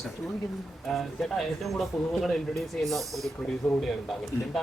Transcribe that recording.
ചേട്ടാ, ഏറ്റവും കൂടുതൽ പുതുമുഖങ്ങളെ ഇൻട്രൊഡ്യൂസ് ചെയ്യുന്ന ഒരു പ്രൊഡ്യൂസർ കൂടിയാണ് താങ്കൾ. എന്താണ്?